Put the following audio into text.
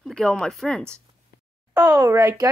Look at all my friends. Alright, guys.